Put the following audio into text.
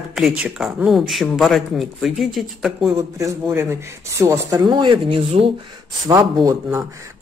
Плечика. Ну, в общем, воротник вы видите, такой вот присборенный. Все остальное внизу свободно.